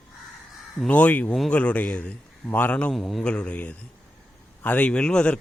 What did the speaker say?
நோய் உங்களுடையது, மரணம் உங்களுடையது. அதை வெல்வதற்கு.